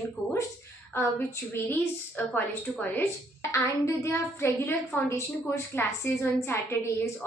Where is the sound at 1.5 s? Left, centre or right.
Left.